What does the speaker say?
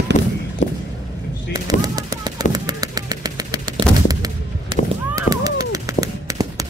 Concealed.